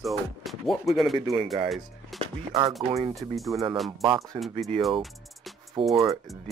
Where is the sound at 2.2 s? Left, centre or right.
Right.